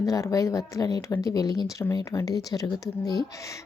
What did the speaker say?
65 వత్తులు అనేటువంటి వెలిగించడం అనేటువంటిది జరుగుతుంది.